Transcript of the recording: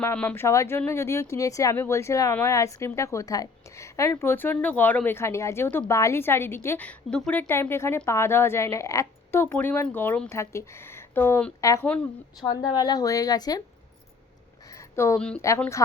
সবার জন্য যদিও কিনেছে, আমি বলছিলাম আমার আইসক্রিমটা কোথায়, কারণ প্রচণ্ড গরম এখানে, আর যেহেতু বালি চারিদিকে, দুপুরের টাইমটা এখানে পা দেওয়া যায় না, এত পরিমাণ গরম থাকে। তো এখন সন্ধ্যাবেলা হয়ে গেছে, তো এখন।